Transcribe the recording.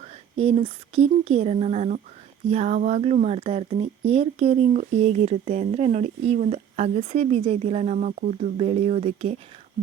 ಏನು ಸ್ಕಿನ್ ಕೇರನ್ನು ನಾನು ಯಾವಾಗಲೂ ಮಾಡ್ತಾ ಇರ್ತೀನಿ. ಹೇರ್ ಕೇರಿಂಗು ಹೇಗಿರುತ್ತೆ ಅಂದರೆ ನೋಡಿ, ಈ ಒಂದು ಅಗಸೆ ಬೀಜ ಇದೆಯಲ್ಲ, ನಮ್ಮ ಕೂದಲು ಬೆಳೆಯೋದಕ್ಕೆ.